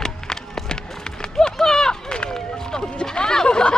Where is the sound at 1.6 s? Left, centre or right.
Centre.